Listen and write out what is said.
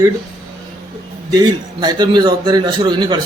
देईल, नाहीतर मी जबाबदारी, अशी रोहिणी खडसे.